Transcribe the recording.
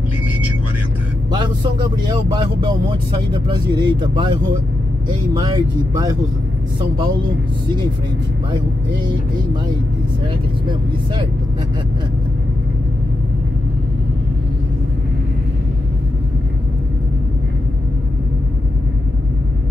Limite 40. Bairro São Gabriel, bairro Belmonte, saída para a direita. Bairro Eimarde, bairro São Paulo, siga em frente. Bairro Eimarde, será que é isso mesmo? Li certo?